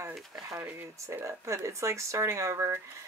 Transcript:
how you'd say that, but it's like starting over.